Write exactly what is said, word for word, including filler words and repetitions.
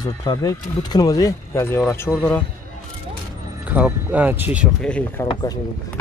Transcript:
Пробег буд кунем ози газ евро чор дора. Короб чи шохи коробкаш мегум.